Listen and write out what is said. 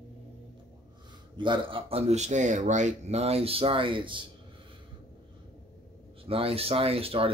You got to understand, right? Nine Science started.